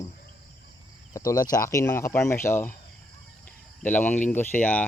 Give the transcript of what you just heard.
Katulad sa akin mga ka-farmers, oh. 2 linggo siya.